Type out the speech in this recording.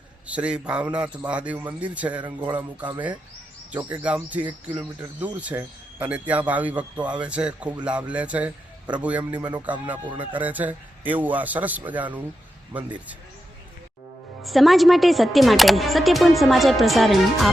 શ્રી ભાવનાથ મહાદેવ મંદિર છે રંઘોળા મુકામે, જો કે ગામથી 1 કિલોમીટર દૂર છે અને ત્યાં ભાવિ ભક્તો આવે છે, ખૂબ લાભ લે છે, પ્રભુ એમની મનોકામના પૂર્ણ કરે છે. એવું આ સરસ મજાનું મંદિર છે. સમાજ માટે, સત્ય માટે, સત્યપૂર્ણ સમાચાર પ્રસારણ.